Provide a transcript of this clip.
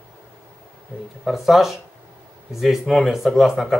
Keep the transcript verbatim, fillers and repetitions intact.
Видите, форсаж. Здесь номер, согласно